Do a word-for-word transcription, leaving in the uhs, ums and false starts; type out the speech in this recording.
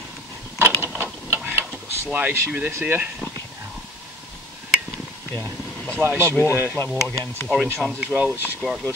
Got a slight issue with this here. Fucking hell. Yeah. Let, let Slight issue with the water, let water get into the orange hands as well, which is quite good.